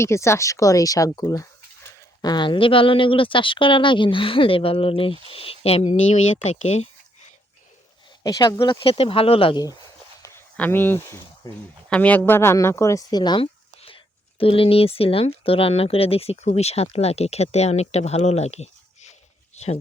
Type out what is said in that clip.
চাষ করে এই শাকগুলো। আর লেবানন এগুলো চাষ করা লাগে না, লেবাননে এমনি হয়ে থাকে। এই শাকগুলো খেতে ভালো লাগে। আমি আমি একবার রান্না করেছিলাম, তুলে নিয়েছিলাম, তো রান্না করে দেখছি খুবই স্বাদ লাগে খেতে, অনেকটা ভালো লাগে। শাক।